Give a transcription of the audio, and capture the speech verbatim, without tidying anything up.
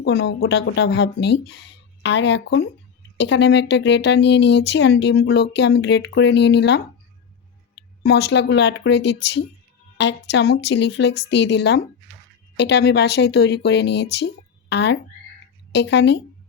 কোনো গোটা গোটা ভাব নেই। আর এখন এখানে আমি একটা গ্রেটার নিয়ে নিয়েছি আর ডিমগুলোকে আমি গ্রেট করে নিয়ে নিলাম। মশলাগুলো অ্যাড করে দিচ্ছি। এক চামচ চিলি ফ্লেক্স দিয়ে দিলাম, এটা আমি বাসায় তৈরি করে নিয়েছি। আর এখানে।